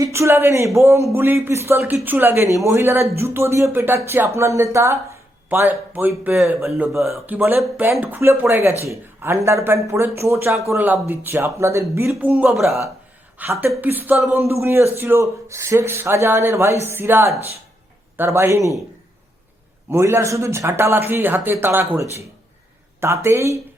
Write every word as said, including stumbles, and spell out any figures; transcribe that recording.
কিচ্ছু লাগেনি, বোম, গুলি, পিস্তল কিচ্ছু লাগেনি। মহিলারা জুতো দিয়ে পেটাচ্ছে। আপনার নেতা ওই কি বলে প্যান্ট খুলে পড়ে গেছে, আন্ডার প্যান্ট পরে চোঁচা করে লাভ দিচ্ছে। আপনাদের বীরপুঙ্গবরা হাতে পিস্তল বন্দুক নিয়ে এসেছিল, শেখ শাহজাহানের ভাই সিরাজ, তার বাহিনী। মহিলার শুধু ঝাঁটা লাথি হাতে তাড়া করেছে, তাতেই।